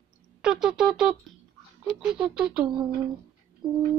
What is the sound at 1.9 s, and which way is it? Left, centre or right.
Speech, centre.